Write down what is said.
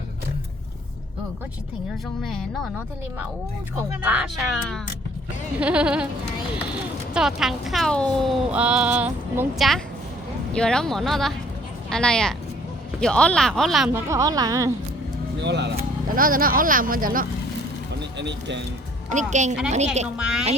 Koj tsis theem zoo zoo ne, noj no thiaj li mas ub khoom qab sas. Txog thang khauj Moob Tsab, yuav zaub mov noj tau. อะไรอ่ะ Yuav ob las, ob las no koj ob las. Cov no, cov no ob las mas cov no. อันนี้แกง อันนี้แกง อันนี้แกง อันน